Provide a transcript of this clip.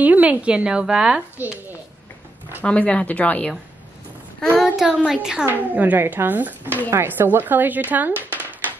You making, Nova? Yeah. Mommy's gonna have to draw you. I want to draw my tongue. You want to draw your tongue? Yeah. All right, so what color is your tongue?